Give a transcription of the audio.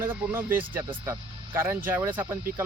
पूर्ण वेस्ट जात असतात. कारण ज्यावेळेस आपण पिकाला